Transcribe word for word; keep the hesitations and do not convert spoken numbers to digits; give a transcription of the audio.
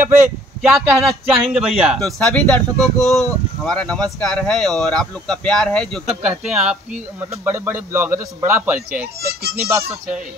पे क्या कहना चाहेंगे भैया? तो सभी दर्शकों को हमारा नमस्कार है और आप लोग का प्यार है जो सब कहते हैं आपकी मतलब बड़े बड़े ब्लॉगर से बड़ा परिचय है, कितनी बात सच है?